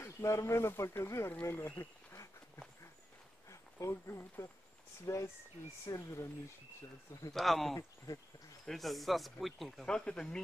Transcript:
На Армена покажи, Армена. Он как будто связь с сервером ищет сейчас. Там Это, со спутником. Как это?